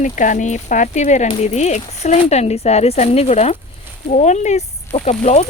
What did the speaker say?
కానీ party wear అండి ఇది. ఎక్సలెంట్ అండి శారీస్ అన్నీ కూడా. ఓన్లీ ఒక బ్లౌజ్.